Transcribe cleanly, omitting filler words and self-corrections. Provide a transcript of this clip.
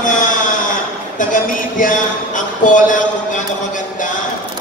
Mga taga-media, ang Pola kung gaano kaganda.